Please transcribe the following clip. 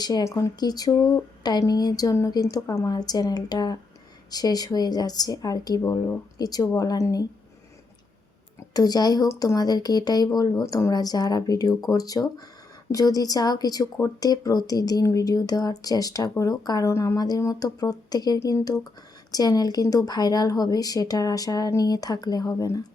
এখন কিছু টাইমিংয়ের জন্য কিন্তু আমার চ্যানেলটা শেষ হয়ে যাচ্ছে, আর কি বলবো, কিছু বলার নেই। তো যাই হোক, তোমাদেরকে এটাই বলবো, তোমরা যারা ভিডিও করছো, যদি চাও কিছু করতে, প্রতিদিন ভিডিও দেওয়ার চেষ্টা করো, কারণ আমাদের মতো প্রত্যেকের কিন্তু চ্যানেল কিন্তু ভাইরাল হবে সেটার আশা নিয়ে থাকলে হবে না।